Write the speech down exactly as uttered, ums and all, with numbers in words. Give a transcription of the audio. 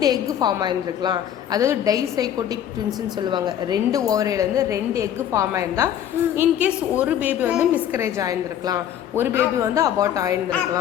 Egg form ஆயிருந்துருக்கலாம். அதாவது டைசைகோட்டிக் ட்வின்ஸ்னு சொல்லுவாங்க. ரெண்டு ஓவரியிலேருந்து ரெண்டு எக் ஃபார்ம் ஆயிருந்தா, இன்கேஸ் ஒரு பேபி வந்து மிஸ்கரேஜ் ஆயிருந்திருக்கலாம், ஒரு பேபி வந்து அபார்ட் ஆயிருந்திருக்கலாம்.